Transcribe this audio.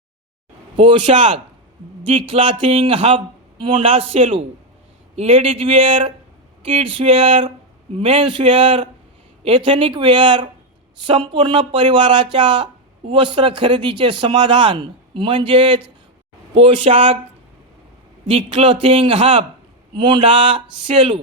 पोशाख दी clothing hub, Mondha, Selu. Ladies wear, kids wear, men's wear, ethnic wear, संपूर्ण परिवाराच्या वस्त्र खरेदीचे समाधान म्हणजेच पोशाख दी क्लॉथिंग हब, मोंढा, सेलू.